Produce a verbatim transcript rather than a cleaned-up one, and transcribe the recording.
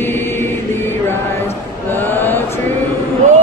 Thee rise the true.